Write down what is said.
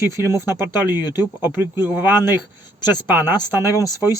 Filmów na portalu YouTube opublikowanych przez pana stanowią swoisty